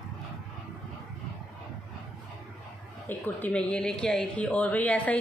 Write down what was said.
एक कुर्ती मैं ये लेके आई थी और वही ऐसा ही।